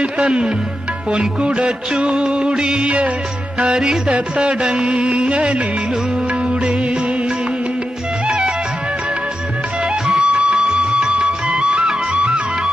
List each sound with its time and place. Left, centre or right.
0.0 s music: right
10.0 s music: right